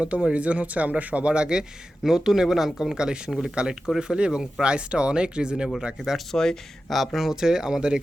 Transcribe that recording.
অন্যতম রিজন হচ্ছে আমরা সবার আগে নতুন এবং আনকমন কালেকশনগুলি কালেক্ট করে ফেলি এবং প্রাইসটা অনেক রিজনেবল রাখি। That's why আপনার হচ্ছে আমাদের।